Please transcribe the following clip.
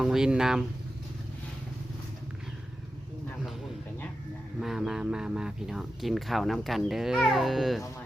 องวินนำ น้ำกระหุ่นกันเนี้ย มามามามาพี่น้อง กินข้าวนำกันเด้อ เอามา